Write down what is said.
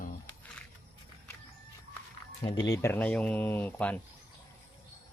Na-deliver na yung kwan.